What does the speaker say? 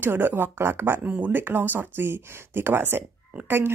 Chờ đợi hoặc là các bạn muốn định long short gì thì các bạn sẽ canh.